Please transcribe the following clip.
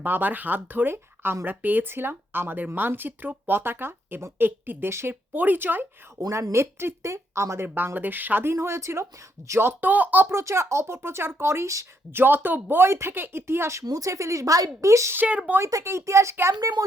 বাবার হাত ধরে আমরা পেয়েছিলাম আমাদের মানচিত্র, পতাকা এবং একটি দেশের পরিচয়। ওনার নেতৃত্বে আমাদের বাংলাদেশ স্বাধীন হয়েছিল। যত অপপ্রচার করিস, যত বই থেকে ইতিহাস মুছে ফেলিস, ভাই বিশ্বের বই থেকে ইতিহাস কেমনে